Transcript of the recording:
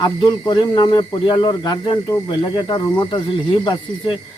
আব্দুল কৰিম নামে পৰিয়ালৰ গাৰ্জেনটো বেলেগ এটা ৰুমত আছিল, সি বাচিছে।